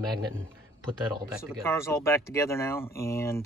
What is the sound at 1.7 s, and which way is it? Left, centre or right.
Speech, centre.